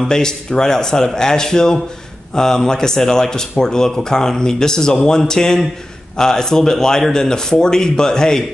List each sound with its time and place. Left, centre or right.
0.1 s speech: centre